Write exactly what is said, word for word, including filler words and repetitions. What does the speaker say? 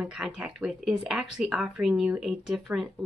In contact with is actually offering you a different